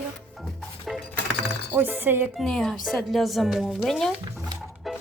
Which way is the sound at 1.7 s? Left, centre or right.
Right.